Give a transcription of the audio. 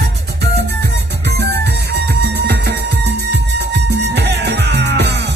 (no speech)